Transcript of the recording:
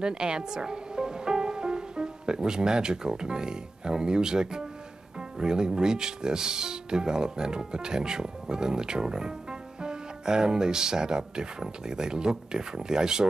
An answer. It was magical to me how music really reached this developmental potential within the children. And they sat up differently, they looked differently. I saw